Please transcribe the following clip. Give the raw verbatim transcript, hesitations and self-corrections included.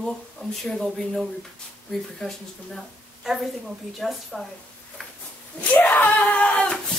I'm sure there'll be no re- repercussions from that. Everything will be just fine. Yeah!